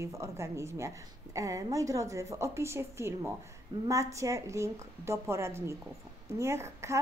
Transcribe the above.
W organizmie. Moi drodzy, w opisie filmu macie link do poradników. Niech